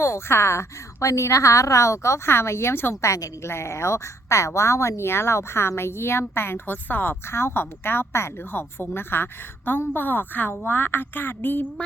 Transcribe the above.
ค่ะ วันนี้นะคะเราก็พามาเยี่ยมชมแปลงกันอีกแล้ว แต่ว่าวันนี้เราพามาเยี่ยมแปลงทดสอบข้าวหอม 98 หรือหอมฟุ้งนะคะ ต้องบอกค่ะว่าอากาศดี